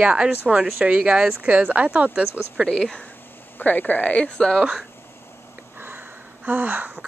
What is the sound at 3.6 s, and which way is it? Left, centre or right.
Speech, left.